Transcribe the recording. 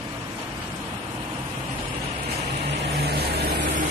(no speech)